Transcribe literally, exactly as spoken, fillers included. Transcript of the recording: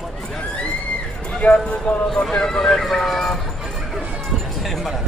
右側通行のご協力お願いします。